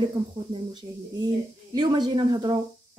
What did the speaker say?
عليكم خوتنا المشاهدين. اليوم جينا نهضروا.